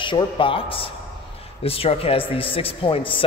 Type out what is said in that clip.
Short box. This truck has the 6.7